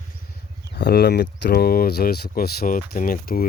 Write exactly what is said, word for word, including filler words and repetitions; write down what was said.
હાલો મિત્રો, જોઈ શકો છો તમે તુર.